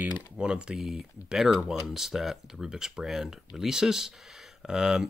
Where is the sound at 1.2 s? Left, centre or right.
Centre.